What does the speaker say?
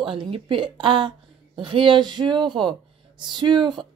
Alingi mpe a réagir sur.